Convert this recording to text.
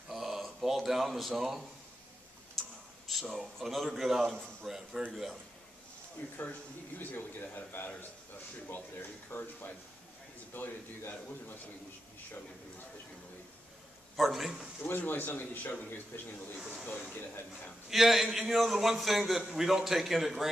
Ball down the zone. So another good outing from Brad. Very good outing. You encouraged, he was able to get ahead of batters pretty well today. Are you encouraged by his ability to do that? It wasn't really something he showed when he was pitching in relief. Pardon me? It wasn't really something he showed when he was pitching in relief, his ability to get ahead and count. Yeah, and you know, the one thing that we don't take into granted.